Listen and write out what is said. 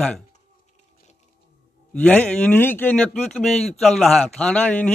यही इन्हीं के नेतृत्व में चल रहा है थाना, इन्हीं।